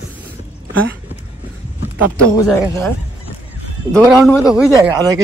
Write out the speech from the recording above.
हाँ तब तो हो जाएगा शायद, 2 राउंड में तो हो ही जाएगा आधा।